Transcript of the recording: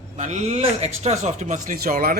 നല്ല extra soft muslin ഷോളാണ്.